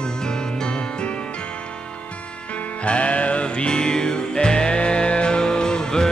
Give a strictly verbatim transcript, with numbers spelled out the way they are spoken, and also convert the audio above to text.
Have you ever?